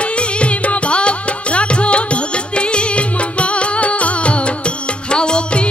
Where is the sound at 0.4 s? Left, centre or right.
Left.